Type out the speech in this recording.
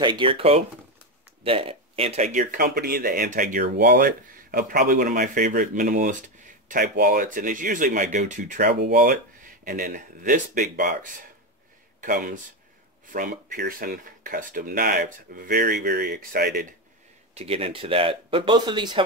Antigear Co., the Antigear Company, the Antigear Wallet, probably one of my favorite minimalist type wallets, and it's usually my go-to travel wallet. And then this big box comes from Pearson Custom Knives. Very, very excited to get into that. But both of these have